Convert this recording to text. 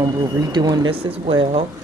We're redoing this as well.